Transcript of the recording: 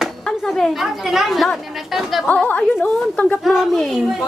Ano sabi? Natanggap. Oo, ayun oh, tanggap namin.